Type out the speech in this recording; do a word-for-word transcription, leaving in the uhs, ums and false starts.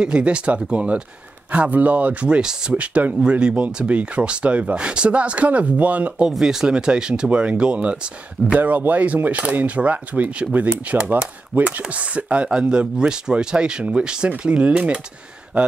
Particularly this type of gauntlet, have large wrists which don't really want to be crossed over. So that's kind of one obvious limitation to wearing gauntlets. There are ways in which they interact with each, with each other, which uh, and the wrist rotation, which simply limit uh,